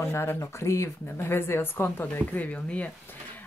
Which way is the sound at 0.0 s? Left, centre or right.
Left.